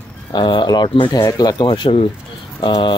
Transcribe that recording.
Allotment है commercial.